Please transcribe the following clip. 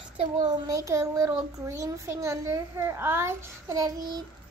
So we'll make a little green thing under her eye, and every